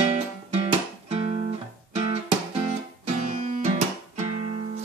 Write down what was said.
(no speech)